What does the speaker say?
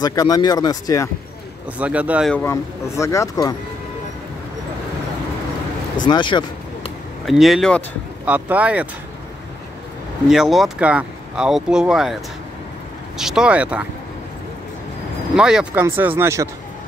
Закономерности загадаю вам загадку. Значит, не лед, а тает, не лодка, а уплывает. Что это? Но я в конце, значит,